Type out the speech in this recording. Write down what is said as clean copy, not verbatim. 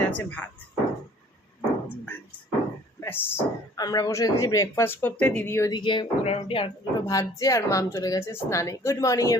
আছে ভাত। ব্যাস, আমরা বসে গেছি ব্রেকফাস্ট করতে। দিদি ওদিকে রুটি আর দুটো ভাজছে, আর মাম চলে গেছে স্নানে। Good morning.